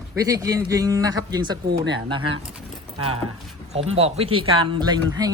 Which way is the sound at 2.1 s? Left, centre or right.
Centre.